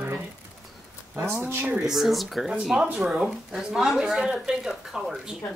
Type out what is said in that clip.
That's the cheery room. This is great. That's Mom's room. That's Mom's room. Always got to think of colors.